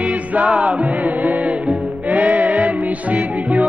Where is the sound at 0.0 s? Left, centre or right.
Right.